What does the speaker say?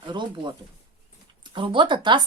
Роботу. Робота та